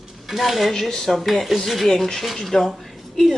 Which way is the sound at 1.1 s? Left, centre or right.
Centre.